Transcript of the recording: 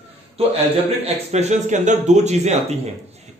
तो algebraic expressions के अंदर दो चीजें आती हैं।